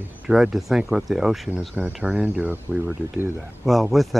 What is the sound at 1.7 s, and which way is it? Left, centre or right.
Speech, right.